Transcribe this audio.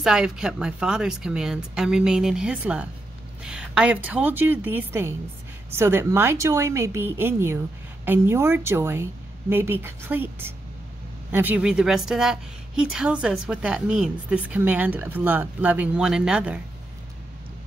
I have kept my Father's commands and remain in his love. I have told you these things so that my joy may be in you and your joy may be complete. And if you read the rest of that, he tells us what that means, this command of love, loving one another.